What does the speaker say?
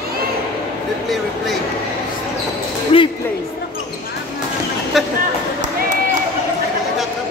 Replay, replay. Replay.